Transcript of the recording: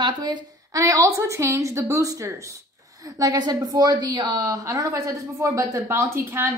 Pathways, and I also changed the boosters. Like I said before, the I don't know if I said this before, but the Bounty can.